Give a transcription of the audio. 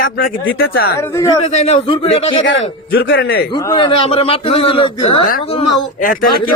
আপনারা কি দিতে চান? দিতে চাই না, জোর করে টাকা কি কারণ? জোর করে নেই, জোর করে নেয়, আমারে মারতে দিয়েছিল একদিন। হ্যাঁ? তাহলে কি?